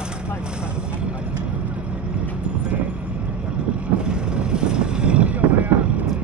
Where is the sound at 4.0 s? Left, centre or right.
Centre.